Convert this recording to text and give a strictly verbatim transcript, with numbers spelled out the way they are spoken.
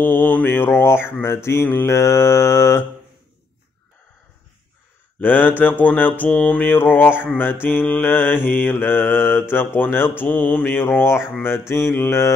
من رحمة الله. لا تقنطوا من رحمة الله. لا تقنطوا من رحمة الله.